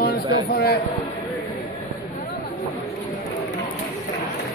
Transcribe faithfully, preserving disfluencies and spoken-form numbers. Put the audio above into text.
Let's go for it.